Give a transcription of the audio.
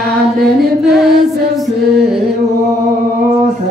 ያለንበት ሰብስቦ።